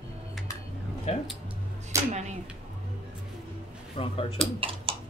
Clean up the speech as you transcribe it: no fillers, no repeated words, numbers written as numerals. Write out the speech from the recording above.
Okay. Too many. Wrong card shown.